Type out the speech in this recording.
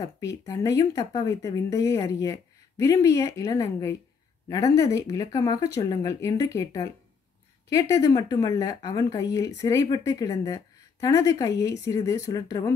தப்பி தன்னையும் தப்ப வைத்த விந்தையை அறிய விரும்பிய இளநங்கை, நடந்ததை விளக்கமாகச் சொல்லுங்கள் என்று கேட்டாள். கேட்டது மட்டுமல்ல, அவன் கையில் சிறைப்பட்டு கிடந்த தனது கையை சிறிது சுழற்றவும்.